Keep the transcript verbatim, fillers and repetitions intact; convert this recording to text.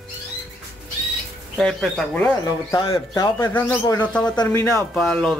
Espectacular. Lo estaba, estaba pensando porque no estaba terminado para lo